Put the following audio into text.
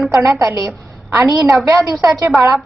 करण्यात आले आणि 9व्या दिवसाचे बाळा.